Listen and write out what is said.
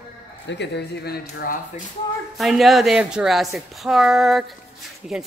Look at, there's even a Jurassic Park. I know, they have Jurassic Park. You can